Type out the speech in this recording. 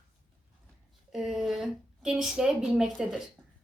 genişleyebilmektedir.